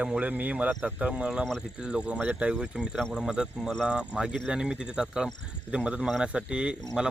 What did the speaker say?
त्यामुळे मला तात्काळ मला मला तिथले लोक, माझ्या टायगरच्या मित्रांकडून मदत मला मागितल्याने मी तिथे तात्काळ तिथे मदत मागण्यासाठी मला.